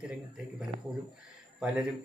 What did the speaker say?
രംഗത്തേക്ക് പലപ്പോഴും പലരും.